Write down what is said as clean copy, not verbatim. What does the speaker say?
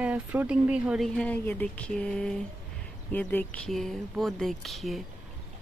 Fruiting भी हो रही है, ये देखिए, ये देखिए, वो देखिए।